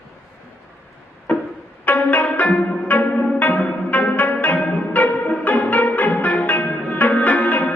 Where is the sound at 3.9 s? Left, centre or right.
Left.